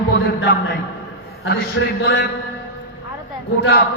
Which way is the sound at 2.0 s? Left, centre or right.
Left.